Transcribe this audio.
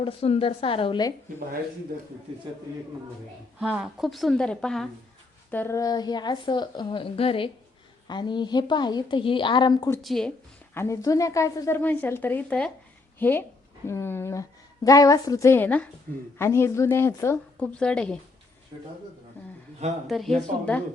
एवढं सुंदर सारवलंय. ती बाहेरची दाखव, त्याच्यात एक नंबर आहे. हा, खूप सुंदर आहे पहा. तर हे असं घर आहे आणि हे पहा, इथं ही आराम खुर्ची आहे. आणि जुन्या काळचं जर म्हणशाल तर इथं हे गाय वासरूचं आहे ना. आणि हे जुन्या ह्याचं खूप जड आहे हे. तर हे सुद्धा.